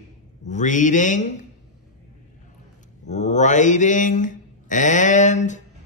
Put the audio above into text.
Reading, writing, and